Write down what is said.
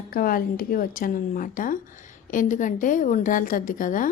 అక్క వాళ్ళ ఇంటికి వచ్చానన్నమాట. ఎందుకంటే ఉండ్రాలు తద్ది కదా.